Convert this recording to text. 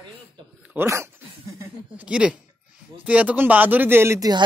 ওর কি রে, তুই এতক্ষণ বাহাদুরি দিয়ে এলি তুই।